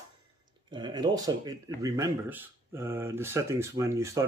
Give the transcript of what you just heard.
And also it remembers the settings when you start.